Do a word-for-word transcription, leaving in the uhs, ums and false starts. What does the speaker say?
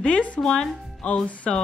This one also.